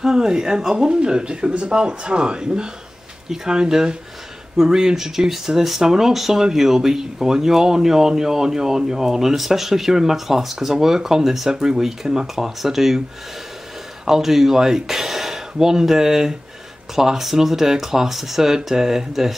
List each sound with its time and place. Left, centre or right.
0.0 s speech: centre
14.0 s speech: centre